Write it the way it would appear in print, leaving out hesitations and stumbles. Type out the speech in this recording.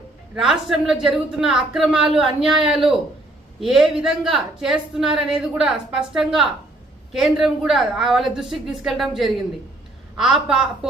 రాష్ట్రంలో జరుగుతున్న అక్రమాలు, అన్యాయాలు ఏ విధంగా చేస్తున్నారనేది కూడా స్పష్టంగా కేంద్రం కూడా వాళ్ళ దృష్టికి తీసుకెళ్ళడం జరిగింది. ఆ.